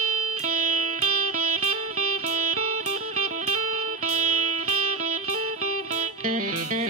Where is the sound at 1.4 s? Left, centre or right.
Right.